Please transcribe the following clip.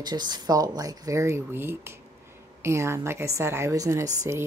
Just felt like very weak. And like I said, I was in a city.